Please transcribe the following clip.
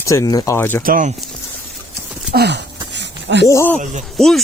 Elini ağaca. Tamam. Oha! Oğlum.